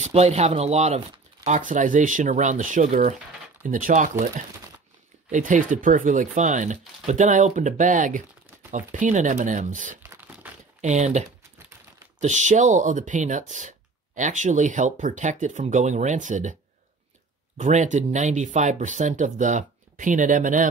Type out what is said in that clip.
Despite having a lot of oxidization around the sugar in the chocolate, they tasted perfectly fine. But then I opened a bag of peanut M&Ms, and the shell of the peanuts actually helped protect it from going rancid. Granted, 95% of the peanut M&Ms